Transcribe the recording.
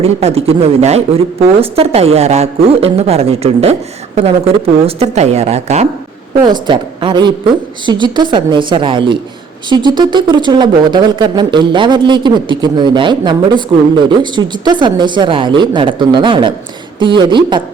പതിക്കുന്നതിനായി ഒരു പോസ്റ്റർ തയ്യാറാക്കൂ എന്ന് പറഞ്ഞിട്ടുണ്ട്. അപ്പോൾ നമുക്കൊരു പോസ്റ്റർ തയ്യാറാക്കാം. പോസ്റ്റർ അറിയിപ്പ്: ശുചിത്വ സന്ദേശ റാലി. ശുചിത്വത്തെക്കുറിച്ചുള്ള ബോധവൽക്കരണം എല്ലാവരിലേക്കും എത്തിക്കുന്നതിനായി നമ്മുടെ സ്കൂളിലൊരു ശുചിത്വ സന്ദേശ റാലി നടത്തുന്നതാണ്. തീയതി.